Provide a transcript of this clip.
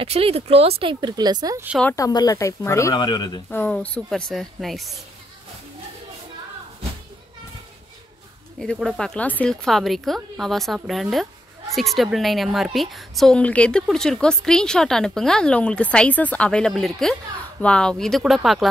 Actually இது close type இருக்குல்ல sir, short umbrella type மாதிரி வருது. ஓ super sir, nice. இது கூட பார்க்கலாம். Silk fabric, Avaasa brand, 699 MRP. So உங்களுக்கு எது பிடிச்சிருக்கோ ஸ்க்ரீன்ஷாட் அனுப்புங்க, அதில் உங்களுக்கு சைஸஸ் அவைலபிள் இருக்குது. வாவ், இது கூட பார்க்கலாம்.